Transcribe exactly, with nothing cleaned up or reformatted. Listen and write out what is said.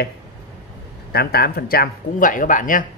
tám mươi tám phần trăm cũng vậy các bạn nhé.